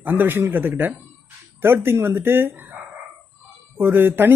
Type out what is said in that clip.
அந்த விஷயங்கள் கற்றுக்கிட்டேன். தேர்ட் திங் வந்துட்டு ஒரு தனி